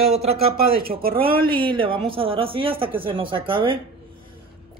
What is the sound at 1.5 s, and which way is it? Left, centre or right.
Speech, centre.